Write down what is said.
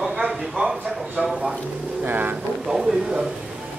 Có cái chịu khó sách hồ sơ bạn. Dạ. Đúng chủ đi mới được.